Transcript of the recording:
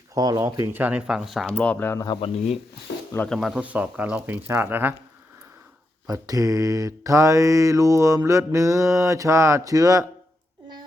พ่อร้องเพลงชาติให้ฟัง3รอบแล้วนะครับ วันนี้เราจะมาทดสอบการร้องเพลงชาตินะฮะ ประเทศไทยรวมเลือดเนื้อชาติเชื้อ